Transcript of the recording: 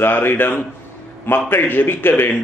மக்கள் ஜெபிக்க வேண்டும்.